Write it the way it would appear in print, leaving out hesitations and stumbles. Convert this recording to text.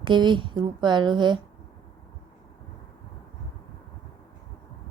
કેવી રૂપાળું છે.